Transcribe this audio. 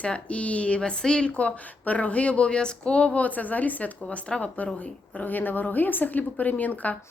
І Василько, пироги обов'язково. Це взагалі святкова страва пироги. Пироги на вороги, все хлібоперемінка.